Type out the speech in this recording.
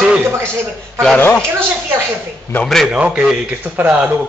Para que se, Claro. Que no se fía el jefe. No, hombre, no, que esto es para luego.